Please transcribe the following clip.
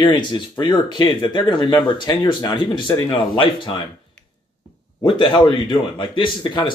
Experiences for your kids that they're going to remember 10 years from now, and he even just said even a lifetime. What the hell are you doing? Like, this is the kind of